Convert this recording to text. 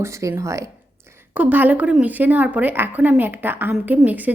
মসৃণ হয়। খুব ভালো করে মিশিয়ে নেওয়ার পরে এখন আমি একটা আমকে মিক্সি